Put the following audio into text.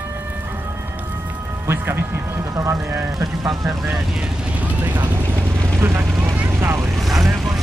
Błyskawicznie przygotowany przeciwpancerny. Słychać było strzały na lewo.